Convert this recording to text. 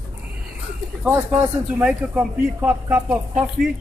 First person to make a complete cup of coffee.